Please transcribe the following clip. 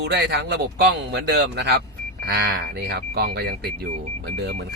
ได้ทั้งระบบกล้องเหมือนเดิมนะครับ นี่ครับกล้องก็ยังติดอยู่เหมือนเดิมเหมือน